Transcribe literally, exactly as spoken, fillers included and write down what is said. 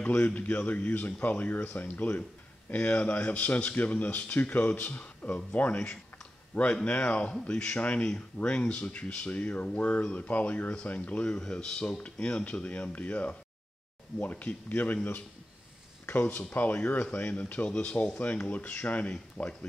Glued together using polyurethane glue. And I have since given this two coats of varnish. Right now, these shiny rings that you see are where the polyurethane glue has soaked into the M D F. I want to keep giving this coats of polyurethane until this whole thing looks shiny like the